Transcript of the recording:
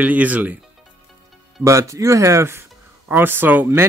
Easily. But you have also many.